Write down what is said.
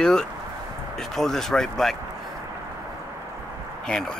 Do is pull this right black handle.